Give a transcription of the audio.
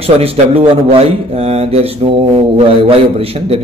Next one is W1Y. There is no Y operation, that